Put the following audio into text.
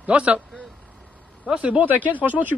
Non, ça. Non, c'est bon, t'inquiète, franchement, tu.